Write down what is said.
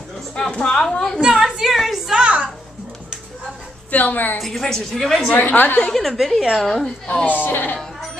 Got a problem? No, I'm serious. Stop. Filmer. Take a picture. Take a picture. I'm taking a video. Oh, shit.